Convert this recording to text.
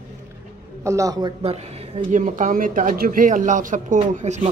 अल्लाहु अकबर। ये मकाम तअज्जुब है। अल्लाह आप सबको इस।